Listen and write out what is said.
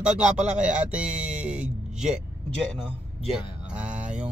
Shoutout nga pala kay Ate Je, no? Je. Yung